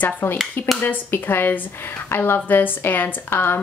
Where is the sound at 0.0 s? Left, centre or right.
Left.